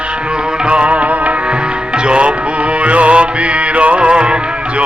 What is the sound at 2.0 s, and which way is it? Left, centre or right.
Music, right.